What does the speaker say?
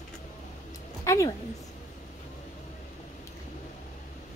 Anyways.